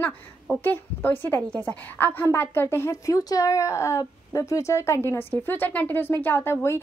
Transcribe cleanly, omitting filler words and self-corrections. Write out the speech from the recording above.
ना। ओके, तो इसी तरीके से अब हम बात करते हैं फ्यूचर कंटिन्यूस की। फ्यूचर कंटिन्यूस में क्या होता है, वही।